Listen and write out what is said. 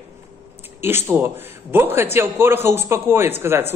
И что? Бог хотел Кораха успокоить, сказать: